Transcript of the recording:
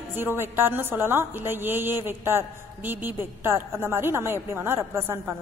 Zero வெக்டார்னு சொல்லலாம், இல்லை AA vector, BP vector, அந்த மாதிரி நம்ம எப்படி வேணால் ரெப்ரசன்ட் பண்ணலாம்.